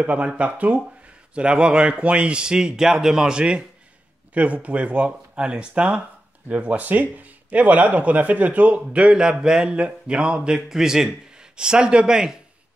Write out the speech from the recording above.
Pas mal partout. Vous allez avoir un coin ici, garde-manger, que vous pouvez voir à l'instant. Le voici. Et voilà, donc on a fait le tour de la belle grande cuisine. Salle de bain.